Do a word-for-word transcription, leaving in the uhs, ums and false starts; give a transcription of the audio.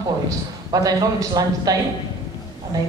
Point, but I know it's lunch time and I.